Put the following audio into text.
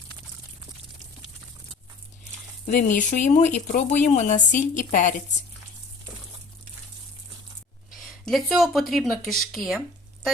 Вимішуємо і пробуємо на сіль і перець. Для цього потрібно кишки.